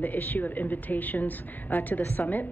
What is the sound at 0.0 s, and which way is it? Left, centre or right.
A woman's voice, left.